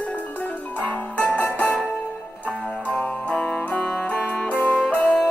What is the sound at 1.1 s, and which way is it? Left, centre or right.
Music, left.